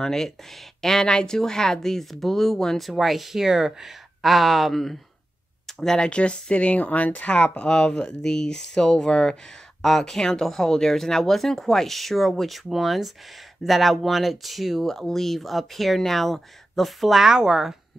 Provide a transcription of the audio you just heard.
On it. And I do have these blue ones right here that are just sitting on top of the silver candle holders. And I wasn't quite sure which ones that I wanted to leave up here. Now, the flower